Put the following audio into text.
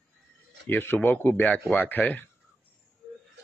ये सुबह को बैक वाक है।